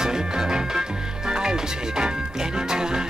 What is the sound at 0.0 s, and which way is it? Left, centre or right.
Music, centre.